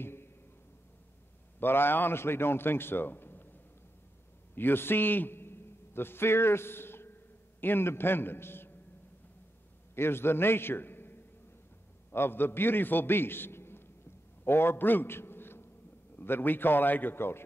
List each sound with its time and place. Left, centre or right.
0.0 s a sound: left
1.6 s a man's voice: left
4.6 s a man's voice: left
9.9 s a man's voice: left
14.4 s a sound: left
16.2 s a man's voice: left